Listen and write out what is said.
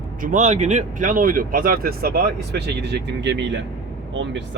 Cuma günü plan oydu. Pazartesi sabahı İsveç'e gidecektim gemiyle. 11.